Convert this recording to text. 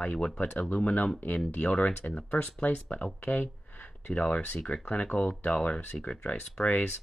Why you would put aluminum in deodorant in the first place, but okay. $2 Secret Clinical, $1 Secret Dry Sprays.